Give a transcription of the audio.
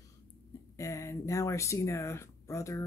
And now I've seen a brother.